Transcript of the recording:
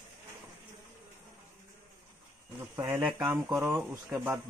तो पहले काम करो, उसके बाद।